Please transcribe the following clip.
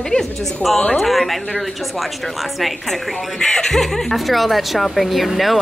Videos, which is cool. All the time. I literally just watched her last night. Kind of creepy. After all that shopping, you know.